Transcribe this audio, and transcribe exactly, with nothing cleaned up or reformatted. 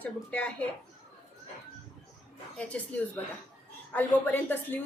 बुट्ट्या आहे. याचे स्लीव्ज बघा, अल्बोपर्यंत स्लीव.